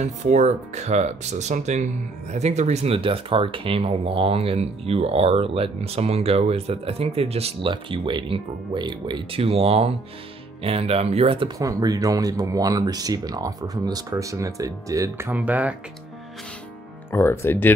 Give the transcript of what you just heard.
And Four of Cups. So something, I think the reason the Death card came along and you are letting someone go is that I think they just left you waiting for way, way too long. And you're at the point where you don't even want to receive an offer from this person if they did come back, or if they did.